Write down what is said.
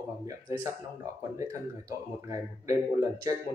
Vào miệng, dây sắt nóng đỏ quấn lấy thân người tội một ngày một đêm, muôn lần chết muôn.